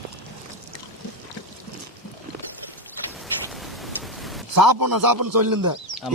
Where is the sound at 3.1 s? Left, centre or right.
Centre.